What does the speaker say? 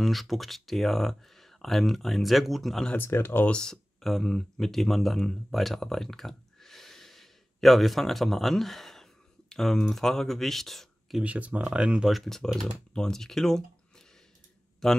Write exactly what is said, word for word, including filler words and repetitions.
Spuckt der einem einen sehr guten Anhaltswert aus, ähm, mit dem man dann weiterarbeiten kann. Ja, wir fangen einfach mal an. Ähm, Fahrergewicht gebe ich jetzt mal ein, beispielsweise neunzig Kilo. Dann